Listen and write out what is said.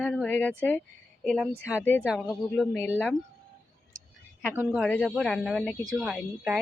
হয়ে গেছে, এলাম ছাদে, জামা কাপড়গুলো মেললাম, এখন ঘরে যাব। রান্নাবান্না কিছু হয়নি, প্রায়।